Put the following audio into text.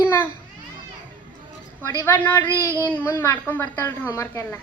ಹೊಡಿಬಾರ್ದು ನೋಡ್ರಿ, ಈಗ ಇನ್ ಮುಂದ್ ಮಾಡ್ಕೊಂಡ್ ಬರ್ತಾಳ್ರಿ ಹೋಮ್ವರ್ಕ್ ಎಲ್ಲ.